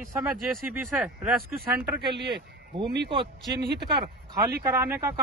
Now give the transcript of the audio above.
इस समय जेसीबी से रेस्क्यू सेंटर के लिए भूमि को चिन्हित कर खाली कराने का।